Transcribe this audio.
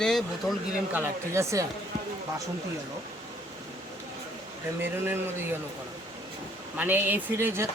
বোতল green colour, ঠিক আছে? বাসন্তী ইয়েলো, এটা মেরুনের মধ্যে ইয়েলো কালার। মানে এই ফিরে যে।